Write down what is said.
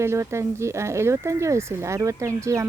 75, 75 വയസ്സില്ല, 65.